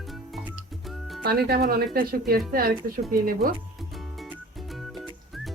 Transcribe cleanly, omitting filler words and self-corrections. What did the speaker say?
পানিটা আমার অনেকটা শুকিয়ে আসছে, আরেকটু শুকিয়ে নেব।